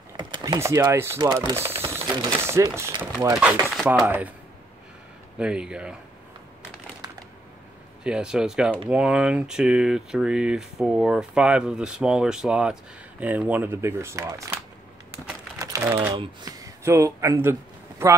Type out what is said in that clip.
PCI slot, this is it 6? Well, actually it's 5. There you go. Yeah, so it's got 1, 2, 3, 4, 5 of the smaller slots and one of the bigger slots. So, and the